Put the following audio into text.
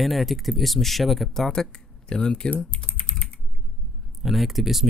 هنا هتكتب اسم الشبكة بتاعتك، تمام كده. أنا هكتب اسم.